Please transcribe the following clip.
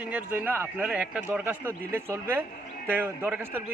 এর জন্য আপনারা একটা দরখাস্ত দিলে চলবে। তো দরখাস্তের।